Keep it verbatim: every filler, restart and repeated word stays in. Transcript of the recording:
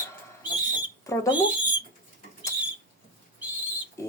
Продамо.